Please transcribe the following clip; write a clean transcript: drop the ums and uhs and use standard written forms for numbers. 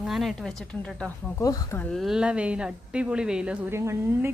ഉണങ്ങാനായിട്ട് വെച്ചിട്ടുണ്ട് കേട്ടോ. നോക്കൂ, നല്ല വെയിൽ, അടിപൊളി വെയിൽ, സൂര്യൻ കണ്ണി.